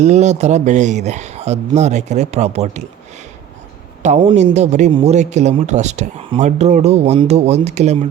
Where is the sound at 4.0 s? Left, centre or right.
Right.